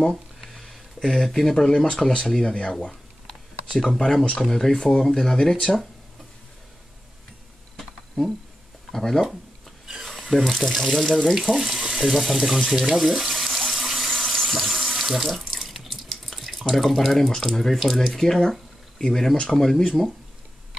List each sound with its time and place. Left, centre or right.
0.0 s a sound: centre
2.0 s speech: centre
2.8 s speech: centre
7.7 s a sound: centre
8.9 s speech: centre
14.3 s sink: centre
19.4 s speech: centre